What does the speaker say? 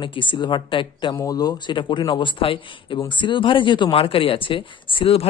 কি সিলভারটা একটা মৌল, সেটা কঠিন অবস্থায়, এবং সিলভারে যেহেতু মার্কারি আছে, সিলভার।